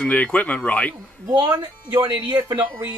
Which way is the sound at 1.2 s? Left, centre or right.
Right.